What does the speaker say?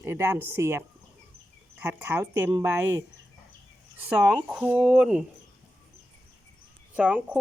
ด้ามเสียบ ขัดขาวเต็มใบ2 คูณ 2